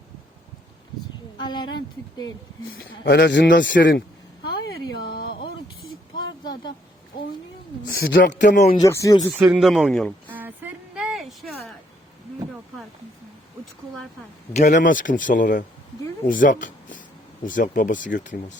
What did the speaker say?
Aleren Türk değil. En azından serin. Hayır ya. Orada küçücük park zaten oynuyor mu? Sıcakta mı oynayacaksın yoksa serinde mi oynayalım? Serinde şey neydi o parkın ismi? Uçkular Parkı. Gelemez kumsal oraya. Gelir. Uzak. Uzak, babası götürmez.